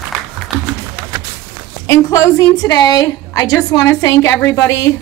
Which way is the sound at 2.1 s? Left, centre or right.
Left.